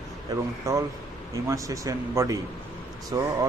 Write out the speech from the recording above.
এবং tall emaciation body. So.